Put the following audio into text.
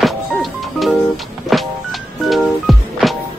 Sure.